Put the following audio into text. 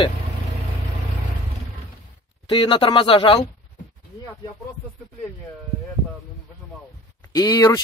Ты на тормоза жал? Нет, я просто сцепление это выжимал. И ручник.